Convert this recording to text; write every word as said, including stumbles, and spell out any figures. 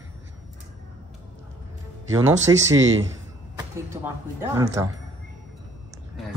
E eu não sei se... Tem que tomar cuidado. Então. É.